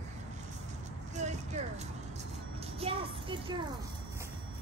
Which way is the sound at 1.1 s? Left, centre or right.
Right.